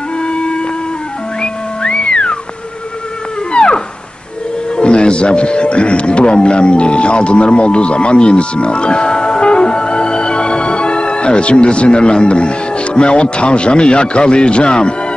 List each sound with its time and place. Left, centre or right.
0.2 s music: left
1.4 s whistling: left
3.5 s whale vocalization: left
4.7 s speech: left